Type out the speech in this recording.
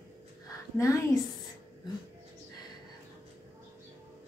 Nice.